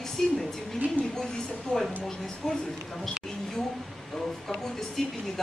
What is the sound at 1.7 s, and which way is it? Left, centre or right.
Speech, centre.